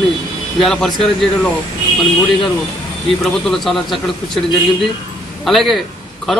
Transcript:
ఇవాళ పరిష్కారం చేయడంలో మరి మోడీ గారు ఈ ప్రభుత్వంలో చాలా చక్కగా కృషి చేయడం జరిగింది. అలాగే.